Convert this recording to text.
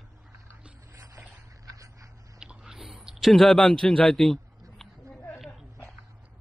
凊彩挽，凊彩甜。